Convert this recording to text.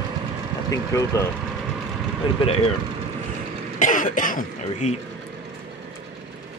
That thing throws quite a bit of air or heat.